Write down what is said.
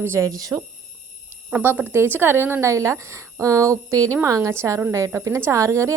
വിചാരിച്ചു. അപ്പോൾ പ്രത്യേകിച്ച് കറിയൊന്നും ഉണ്ടായില്ല. ഉപ്പേരി മാങ്ങാച്ചാറും ഉണ്ടായിട്ടോ. പിന്നെ ചാറ് കറി.